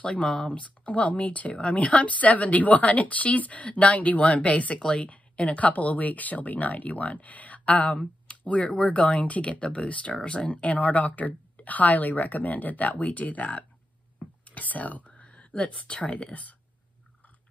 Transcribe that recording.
Moms, well, me too. I mean, I'm 71 and she's 91, basically. In a couple of weeks, she'll be 91. We're going to get the boosters, and our doctor highly recommended that we do that. So let's try this.